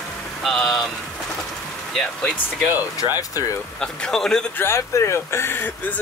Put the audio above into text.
Yeah, plates to go, drive-through. I'm going to the drive-through. This